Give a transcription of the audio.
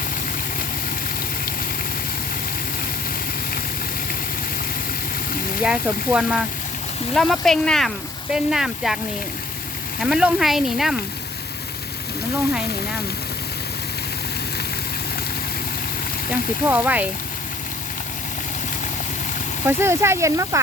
ยายสมควรมา เรามาเป่งน้ำเป็นน้ำจากนี่ ให้มันลงไฮนี่น้ำ ให้มันลงไฮนี่น้ำ จังสิพ่อไหว ขอซื้อชาเย็นมาฝาก